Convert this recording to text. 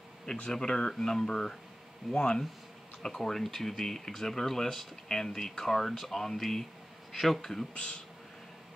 Exhibitor number 1, according to the exhibitor list and the cards on the show coops,